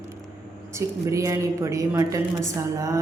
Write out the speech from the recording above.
பிரியாணி பொடி, மட்டன் மசாலா.